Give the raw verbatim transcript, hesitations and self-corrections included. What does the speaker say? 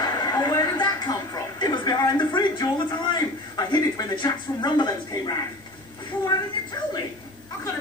Well, where did that come from? It was behind the fridge all the time. I hid it when the chaps from Rumbelows came round. Well, why didn't you tell me? I could have